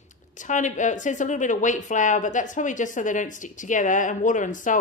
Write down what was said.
Tiny, it says a little bit of wheat flour, but that's probably just so they don't stick together, and water and salt.